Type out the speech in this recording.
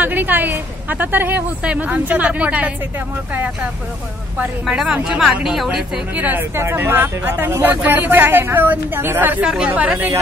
मागणी काय आहे आता? तर हे होत आहे, मग तुमची मागणी काय आहे? त्यामुळे काय आता पर्याय? मॅडम, आमची मागणी एवढीच आहे की रस्त्याचं माप मोजणी जी आहे ना, ती सरकारने परत एकदा.